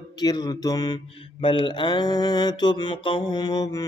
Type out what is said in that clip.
ذكرتم بل أنتم قوم.